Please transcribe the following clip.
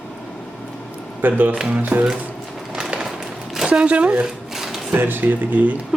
Per dos na Sir, Sir Shidi.